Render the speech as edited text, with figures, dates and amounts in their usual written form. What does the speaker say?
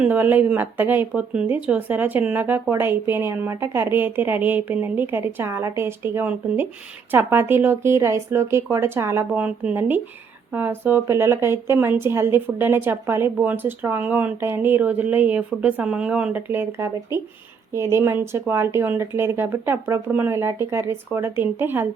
అందువల్ల ఇవి మెత్తగా అయిపోతుంది. చూసారా, చిన్నగా కూడా అయిపోయినాయి అనమాట. కర్రీ అయితే రెడీ అయిపోయిందండి. కర్రీ చాలా టేస్టీగా ఉంటుంది. చపాతీలోకి రైస్లోకి కూడా చాలా బాగుంటుందండి. సో పిల్లలకైతే మంచి హెల్తీ ఫుడ్ అనే చెప్పాలి. బోన్స్ స్ట్రాంగ్గా ఉంటాయండి. ఈ రోజుల్లో ఏ ఫుడ్ సమంగా ఉండట్లేదు కాబట్టి, ఏది మంచి క్వాలిటీ ఉండట్లేదు కాబట్టి అప్పుడప్పుడు మనం ఇలాంటి కర్రీస్ కూడా తింటే హెల్త్.